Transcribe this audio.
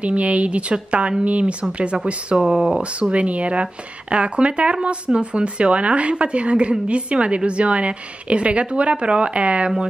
I miei 18 anni mi sono presa questo souvenir. Come thermos non funziona, infatti è una grandissima delusione e fregatura, però è molto